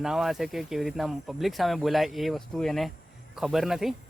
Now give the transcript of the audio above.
બનાવવા છે કે કેવી રીતના પબ્લિક સામે બોલાય એ વસ્તુ એને ખબર નથી.